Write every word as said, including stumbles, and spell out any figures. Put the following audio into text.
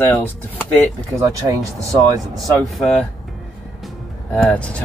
To fit because I changed the size of the sofa uh, to